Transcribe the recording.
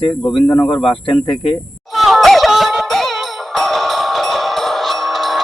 Gobindanagar bus stand থেকে।